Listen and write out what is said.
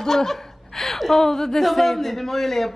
Oldu deseydin. Tamam dedim, öyle yap.